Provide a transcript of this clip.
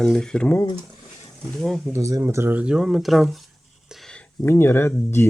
Фірмовий до дозиметра радіометра Mini Red D.